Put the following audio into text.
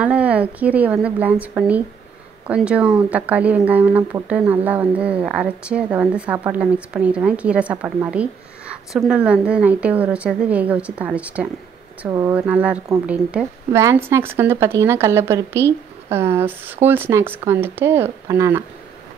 அதனால் கீரையை வந்து பிளான்ச் பண்ணி கொஞ்சம் தக்காளி வெங்காயமெல்லாம் போட்டு நல்லா வந்து அரைச்சி அதை வந்து சாப்பாட்டில் மிக்ஸ் பண்ணிடுவேன், கீரை சாப்பாடு மாதிரி. சுண்டல் வந்து நைட்டே ஊற வச்சது வேக வச்சு தாளிச்சிட்டேன். ஸோ நல்லாயிருக்கும் அப்படின்ட்டு. வேன் ஸ்நாக்ஸ்க்கு வந்து பார்த்திங்கன்னா கடலப்பருப்பி, ஸ்கூல் ஸ்நாக்ஸ்க்கு வந்துட்டு பனானா.